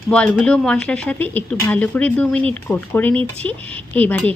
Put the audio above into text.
বলগুলো মশলার সাথে একটু ভালো করে 2 মিনিট কোট করে নিচ্ছি। এইবারে।